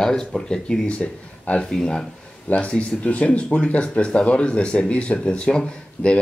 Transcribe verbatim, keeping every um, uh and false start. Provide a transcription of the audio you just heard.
Porque aquí dice al final, las instituciones públicas prestadores de servicio de atención deberán